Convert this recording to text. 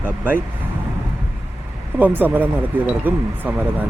By. അപ്പം സമരം നടത്തിയവർക്കും സമരം.